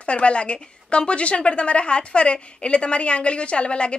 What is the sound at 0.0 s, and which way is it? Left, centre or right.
A woman's voice, left.